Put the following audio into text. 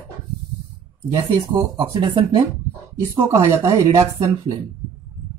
जैसे इसको oxidation flame, इसको कहा जाता है रिडक्शन फ्लेम।